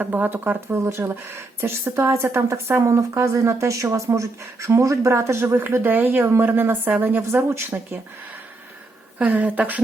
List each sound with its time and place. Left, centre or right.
0.0 s speech: right
9.1 s speech: right